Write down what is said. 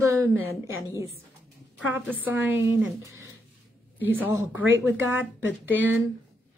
him, and he's prophesying, and he's all great with God. But then